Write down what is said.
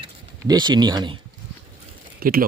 દેશી નિહાણી. કેટલો?